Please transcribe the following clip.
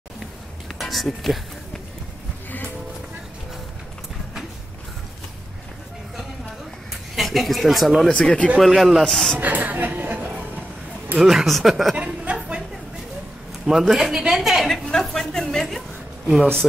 Así que aquí está el salón, así que aquí cuelgan las ¿Tiene una fuente en medio? ¿Mande? ¿Tiene una fuente en medio? No sé.